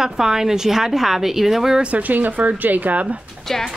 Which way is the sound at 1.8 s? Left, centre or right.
Right.